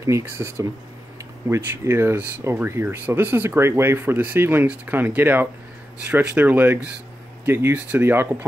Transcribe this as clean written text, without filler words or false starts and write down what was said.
Technique system, which is over here. So this is a great way for the seedlings to kind of get out, stretch their legs, get used to the